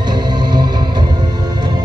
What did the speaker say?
(no speech)